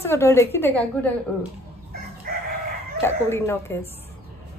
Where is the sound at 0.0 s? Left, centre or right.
Centre.